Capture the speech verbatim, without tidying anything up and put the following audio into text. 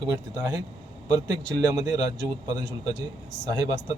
तिथं आहेत. प्रत्येक जिल्ह्यामध्ये राज्य उत्पादन शुल्काचे साहेब असतात.